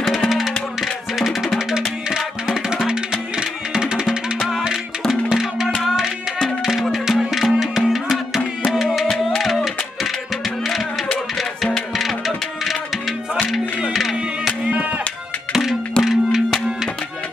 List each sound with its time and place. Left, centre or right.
0.0 s music: centre
2.0 s music: centre
9.1 s music: centre
12.0 s music: centre
16.0 s music: centre